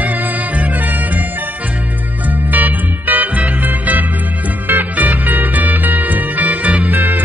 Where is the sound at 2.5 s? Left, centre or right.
Right.